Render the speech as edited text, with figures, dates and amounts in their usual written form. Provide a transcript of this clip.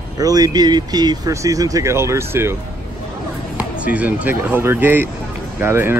Early BBP for season ticket holders too. Season ticket holder gate. Gotta enter.